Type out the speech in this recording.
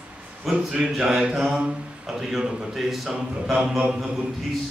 Utsrijayatan atayodapate sampratam buddhi.